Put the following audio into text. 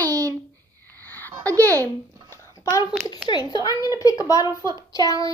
A game, Bottle Flip Extreme. So I'm going to pick a bottle flip challenge.